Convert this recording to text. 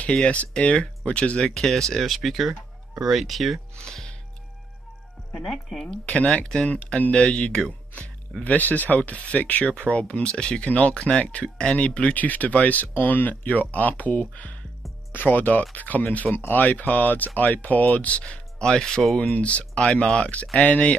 KSAir, which is the KSAir speaker right here. Connecting, and there you go. This is how to fix your problems if you cannot connect to any Bluetooth device on your Apple product coming from iPads, iPods, iPhones, iMacs, any